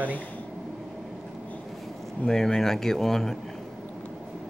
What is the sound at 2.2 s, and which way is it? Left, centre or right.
Speech, centre.